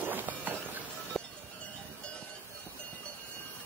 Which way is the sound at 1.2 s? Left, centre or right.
Centre.